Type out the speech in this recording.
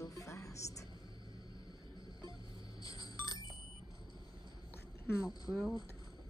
So fast. In the world?